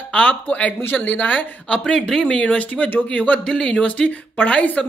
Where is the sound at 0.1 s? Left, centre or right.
Left.